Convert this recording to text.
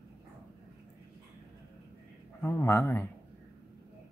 Oh my.